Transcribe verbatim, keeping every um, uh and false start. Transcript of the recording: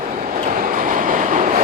(no speech)